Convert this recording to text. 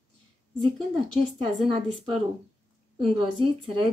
Zicând acestea, zâna dispăru. Îngroziți,